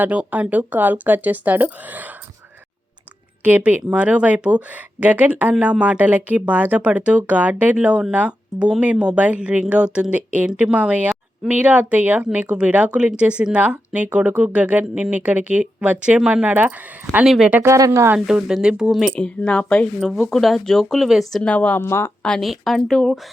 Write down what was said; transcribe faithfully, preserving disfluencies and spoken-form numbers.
అంటూ call cut చేస్తాడు KP. మరోవైపు గగన్ అన్న మాటలకి బాధపడుతూ గార్డెన్లో ఉన్న భూమి మొబైల్ రింగ్ అవుతుంది. ఏంటి మావయ్య? మీరా అత్తయ్య నీకు విడాకులు ఇచ్చేసిందా? నీ కొడుకు గగన్ నిన్ను ఇక్కడికి వచ్చేయమన్నాడా అని వెటకారంగా అంటూ ఉంటుంది భూమి. నాపై నువ్వు కూడా జోకులు వేస్తున్నావా అమ్మా అని అంటూ.